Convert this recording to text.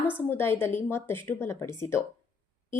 ಸಮುದಾಯದಲ್ಲಿ ಮತ್ತಷ್ಟು ಬಲಪಡಿಸಿತು. ಈ